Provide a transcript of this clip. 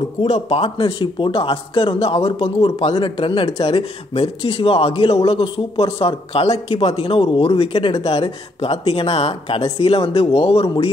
கூட பார்ட்னர்ஷிப் போட்டு அஸ்கர் வந்து அவர் பங்கு ஒரு 18 ரன் அடித்தார். மிர்ச்சி சிவா அகில உலக சூப்பர் ஸ்டார் கலக்கி பார்த்தீங்கன்னா ஒரு விக்கெட் எடுத்தார். பார்த்தீங்கன்னா கடைசியில் வந்து ஓவர் முடிய.